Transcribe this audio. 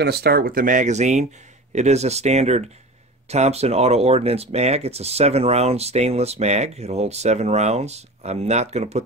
Going to start with the magazine. It is a standard Thompson Auto Ordnance mag. It's a 7-round stainless mag. It holds 7 rounds. I'm not going to put